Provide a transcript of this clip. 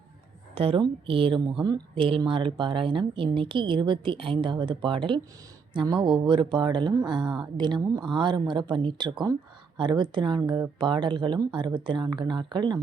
தரும் ஏறுமுகம் வேல்மாறல் பாராயணம். இன்னைக்கு 25வது பாடல். நம்ம ஒவ்வொரு பாடலும் தினமும் 6 முறை பண்ணிகிட்ருக்கோம். 64 பாடல்களும் 64 நாட்கள் நம்ம.